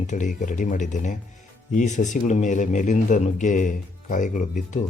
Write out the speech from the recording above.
ಅಂತೇಳಿ ಈಗ ರೆಡಿ ಮಾಡಿದ್ದೇನೆ. ಈ ಸಸಿಗಳ ಮೇಲೆ ಮೇಲಿಂದ ನುಗ್ಗೆ ಕಾಯಿಗಳು ಬಿದ್ದು.